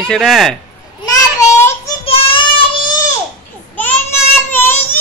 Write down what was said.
ସେଟା।